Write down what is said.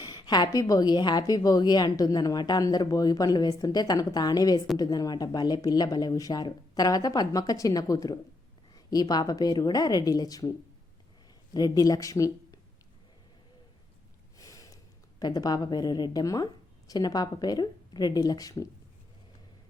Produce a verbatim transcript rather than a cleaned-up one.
Happy Bhogi, happy Bhogi అంటుందన్నమాట. అందరూ భోగి పండ్లు వేస్తుంటే తనకు తానే వేసుకుంటుందన్నమాట. భలే పిల్ల, భలే హుషారు. తర్వాత పద్మక్క చిన్న కూతురు. ఈ పాప పేరు కూడా రెడ్డి లక్ష్మి, రెడ్డి లక్ష్మి. పెద్ద పాప పేరు రెడ్డమ్మ, చిన్న పాప పేరు రెడ్డి లక్ష్మి.